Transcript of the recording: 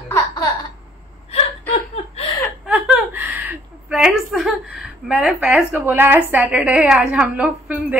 Friends, मैंने फैज़ को बोला आज सैटरडे है, आज हम लोग फिल्म।